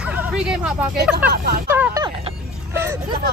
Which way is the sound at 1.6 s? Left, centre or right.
Centre.